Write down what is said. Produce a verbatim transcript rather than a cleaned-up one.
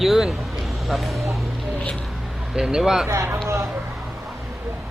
ยืนครับ เห็นได้ว่า